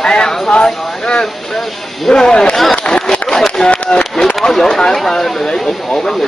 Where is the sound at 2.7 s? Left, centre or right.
Left.